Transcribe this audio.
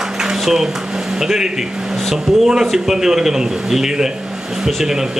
So ಅದೇ ರೀತಿ ಸಂಪೂರ್ಣ ಸಿಬ್ಬಂದಿ ವರ್ಗ ನಮ್ಮದು ಇಲ್ಲಿ ಇದೆ. ಎಸ್ಪೆಷಲಿ ನಾನು.